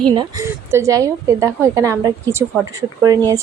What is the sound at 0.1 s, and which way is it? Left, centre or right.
A woman's voice, centre.